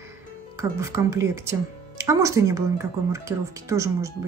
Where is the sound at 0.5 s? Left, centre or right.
Centre.